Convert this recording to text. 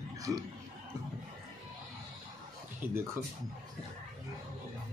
এই দেখুন।